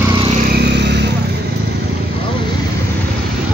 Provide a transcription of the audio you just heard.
(no speech)